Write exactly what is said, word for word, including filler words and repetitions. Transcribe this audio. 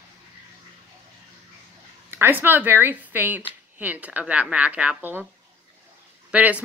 I smell a very faint hint of that Mac apple, but it smells